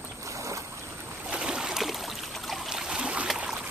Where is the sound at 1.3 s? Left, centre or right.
Centre.